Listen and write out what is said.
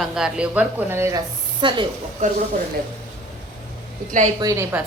బంగారులు ఎవరు కొనలేరు, అస్సలు ఒక్కరు కూడా కొనలేరు. ఇట్లా అయిపోయినాయి.